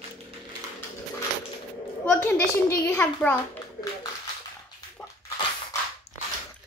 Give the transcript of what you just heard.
What condition do you have, bro?